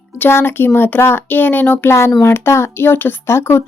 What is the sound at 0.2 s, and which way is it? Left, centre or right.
Speech, left.